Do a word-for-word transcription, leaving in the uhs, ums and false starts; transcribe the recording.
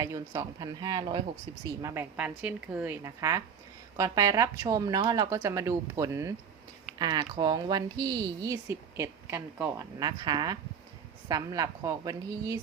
ยน สองพันห้าร้อยหกสิบสี่ มาแบ่งปันเช่นเคยนะคะ ก่อนไปรับชมเนาะเราก็จะมาดูผล อาของวันที่ ยี่สิบเอ็ด กันก่อนนะคะ สำหรับของวันที่